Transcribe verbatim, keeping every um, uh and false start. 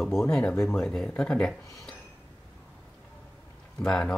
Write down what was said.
bốn hay là vê mười đấy, rất là đẹp. Và nó.